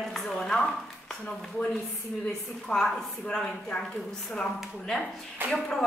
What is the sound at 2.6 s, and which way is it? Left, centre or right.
Speech, centre.